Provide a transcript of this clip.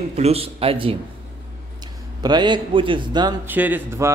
Плюс 1. Проект будет сдан через 2